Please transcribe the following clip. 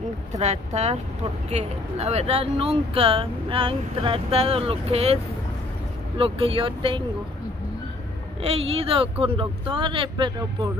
Tratar, porque la verdad nunca me han tratado lo que es lo que yo tengo. He ido con doctores, pero por